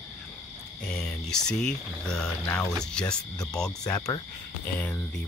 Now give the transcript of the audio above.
And you see, the now is just the Bugzapper, and the